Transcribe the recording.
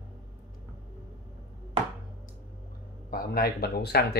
Và hôm nay mình cũng săn.